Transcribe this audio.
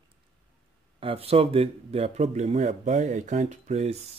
I've solved the problem whereby I can't press